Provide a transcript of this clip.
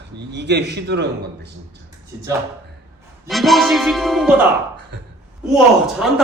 이게 휘두르는 건데 진짜. 진짜? 이것이 휘두르는 거다. 우와, 잘한다.